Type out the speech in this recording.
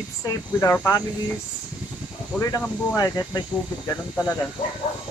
Keep safe with our families. Tuloy lang ang buhay kahit may COVID, ganun talaga.